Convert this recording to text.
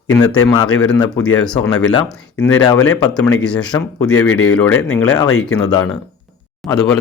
ഇന്നത്തെ മാറി വരുന്ന പുതിയ സ്വർണ്ണവില ഇന്ന് രാവിലെ 10 മണിക്ക് ശേഷം പുതിയ വീഡിയോയിലൂടെ നിങ്ങളെ അറിയിക്കുന്നതാണ്. അതുപോലെ.